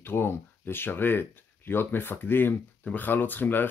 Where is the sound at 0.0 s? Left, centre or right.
Left.